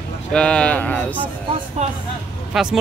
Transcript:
5 মণ।